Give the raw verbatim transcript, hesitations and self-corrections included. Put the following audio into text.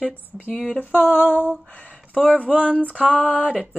It's beautiful. Four of Wands card. It's